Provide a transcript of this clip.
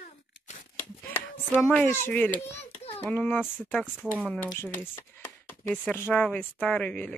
Сломаешь велик. Он у нас и так сломанный уже весь. Весь ржавый, старый велик.